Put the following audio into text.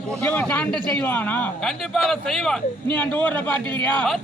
இவன் சண்டை செய்வானா? கண்டிப்பாக செய்வான். நீ அந்த ஊர்ல பாத்துக்கிறியா?